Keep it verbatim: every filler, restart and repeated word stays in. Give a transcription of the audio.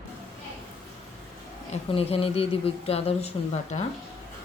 এখন এখানে দিয়ে দিব একটু আদা রসুন বাটা।